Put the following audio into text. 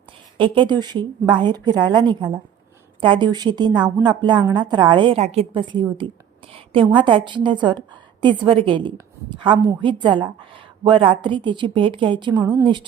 एके दिवशी बाहेर फिरायला निघाला. त्या दिवशी ती न्हाऊन आपल्या अंगणात राळे राखीत बसली होती. तेव्हा त्याची नजर तिजवर गेली. हा मोहित झाला व रात्री तिची भेट घ्यायची म्हणून निश्चय.